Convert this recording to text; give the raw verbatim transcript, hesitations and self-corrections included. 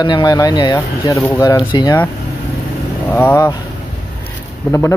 Dan yang lain-lainnya ya. Di sini ada buku garansinya. Ah, benar-benar.